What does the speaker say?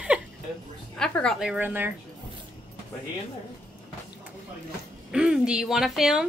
I forgot they were in there. But he in there. Do you want to film?